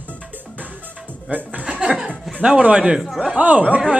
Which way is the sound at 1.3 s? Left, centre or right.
Right.